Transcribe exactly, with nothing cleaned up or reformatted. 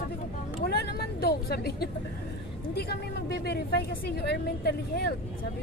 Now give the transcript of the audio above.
Sabi ko, wala naman, Dok. Sabi niya, hindi kami magbe-verify kasi you are mentally health. Sabi.